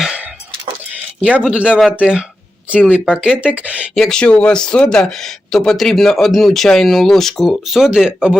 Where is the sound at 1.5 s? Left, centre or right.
Right.